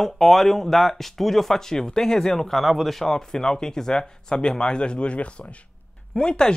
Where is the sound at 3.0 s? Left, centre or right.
Centre; by 5.5 s left.